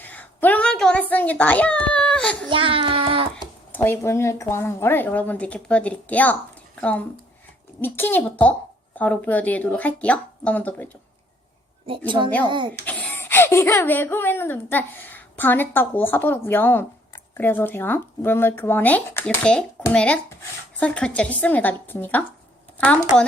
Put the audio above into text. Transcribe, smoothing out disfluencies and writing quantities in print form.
물물 교환했습니다. 야! 야. 저희 물물 교환한 거를 여러분들께 보여드릴게요. 그럼 미키니부터 바로 보여드리도록 할게요. 너 먼저 보여줘. 네, 이건데요. 저는 이걸 왜 구매했는데 일단 반했다고 하더라고요. 그래서 제가 물물 교환에 이렇게 구매를 해서 결제를 했습니다. 미키니가. 다음 거는.